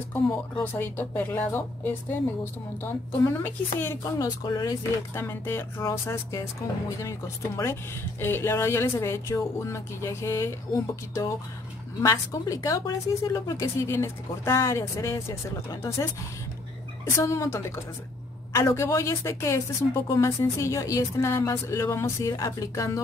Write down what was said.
Es como rosadito perlado. Este me gusta un montón. Como no me quise ir con los colores directamente rosas, que es como muy de mi costumbre, la verdad ya les había hecho un maquillaje un poquito más complicado, por así decirlo, porque sí tienes que cortar y hacer esto y hacer lo otro. Entonces son un montón de cosas. A lo que voy es de que este es un poco más sencillo y este nada más lo vamos a ir aplicando.